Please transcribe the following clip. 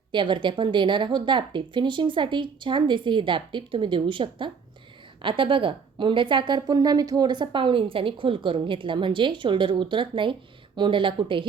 त्यावरती आपण देणार आहोत दाबटीप. फिनिशिंगसाठी छान दिसते ही दाबटीप, तुम्ही देऊ शकता. आता बघा, मुंड्याचा आकार पुन्हा मी थोडासा 0.75 इंचानी खोल करून घेतला, म्हणजे शोल्डर उतरत नाही मुंड्याला कुठेही.